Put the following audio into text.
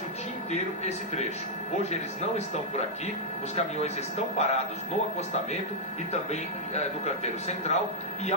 O dia inteiro esse trecho. Hoje eles não estão por aqui, os caminhões estão parados no acostamento e também no canteiro central. E